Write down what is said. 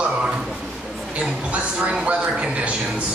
Load in blistering weather conditions.